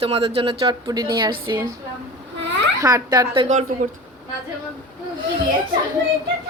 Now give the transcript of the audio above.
তোমাদের জন্য চটপটি নিয়ে আসছি। হাঁটতে হাঁটতে গল্প করতে। মাঝে মধ্যে কি রিঅ্যাকশন।